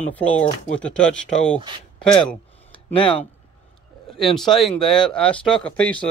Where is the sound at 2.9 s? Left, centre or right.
Centre.